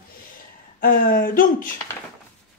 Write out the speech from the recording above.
Donc,